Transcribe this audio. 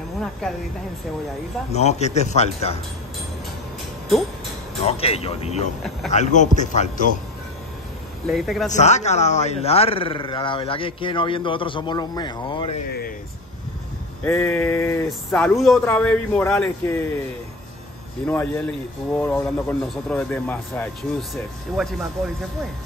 Unas caderitas encebolladitas. No, ¿qué te falta? ¿Tú? No, que yo digo, algo te faltó. Le diste gracias. Sácala a bailar. La verdad que es que no habiendo otros somos los mejores. Saludo otra vez, Baby Morales, que vino ayer y estuvo hablando con nosotros desde Massachusetts. Y Guachimacoli se fue.